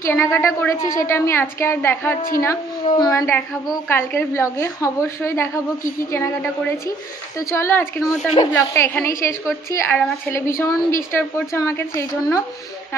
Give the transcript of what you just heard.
কেনাকাটা করেছি সেটা আমি আজকে আর দেখাচ্ছি না, দেখাবো কালকের ব্লগে, অবশ্যই দেখাবো কি কি কেনাকাটা করেছি। তো চলো আজকের মতো আমি ব্লগটা এখানেই শেষ করছি। আর আমার ছেলে ভীষণ ডিস্টার্ব করছে আমাকে, সেই জন্য।